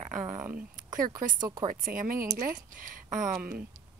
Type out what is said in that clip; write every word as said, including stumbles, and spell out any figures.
Um, clear Crystal Quartz se llama en inglés. Um,